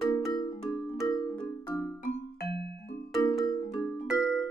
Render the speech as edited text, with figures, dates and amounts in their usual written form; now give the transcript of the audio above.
(no speech)